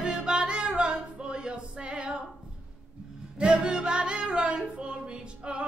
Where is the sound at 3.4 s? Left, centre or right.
Centre.